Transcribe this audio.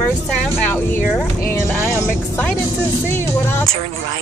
First time out here, and I am excited to see what I Turn right.